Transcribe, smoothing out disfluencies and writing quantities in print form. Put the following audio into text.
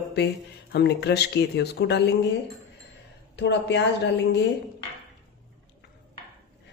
पे हमने क्रश किए थे उसको डालेंगे, थोड़ा प्याज डालेंगे।